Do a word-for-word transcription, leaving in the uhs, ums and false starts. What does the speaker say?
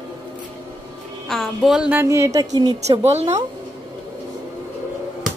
বল না নিয়ে এটা কি নিচ্ছ, বল নাও।